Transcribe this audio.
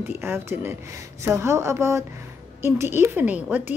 The afternoon. So how about in the evening? What do